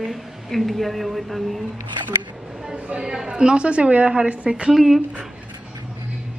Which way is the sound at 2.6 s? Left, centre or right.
Centre.